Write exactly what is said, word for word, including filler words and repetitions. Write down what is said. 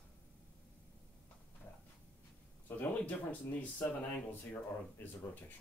That. So the only difference in these seven angles here are, is the rotation.